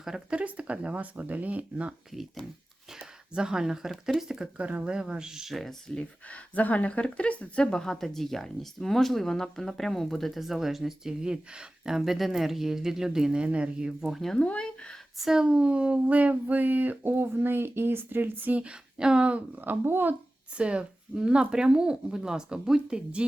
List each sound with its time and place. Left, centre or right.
0.3 s speech: right
3.3 s speech: centre
4.5 s speech: right; by 5.7 s centre
6.3 s speech: left
7.6 s speech: centre
13.4 s speech: right
14.3 s speech: left
15.2 s speech: centre
15.4 s speech: right
18.6 s speech: centre
19.6 s speech: right
20.6 s speech: right